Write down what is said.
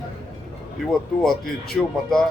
ಇವತ್ತು ಅತಿ ಹೆಚ್ಚು ಮತ.